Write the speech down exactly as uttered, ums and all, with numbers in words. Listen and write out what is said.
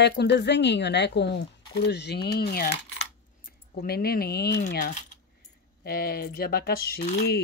É com desenhinho, né? Com corujinha, com menininha, é, de abacaxi.